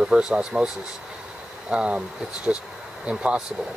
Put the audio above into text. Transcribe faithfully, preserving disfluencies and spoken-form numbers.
Reverse osmosis. Um, it's just impossible.